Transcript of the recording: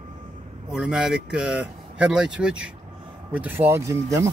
Automatic headlight switch with the fogs in the dimmer.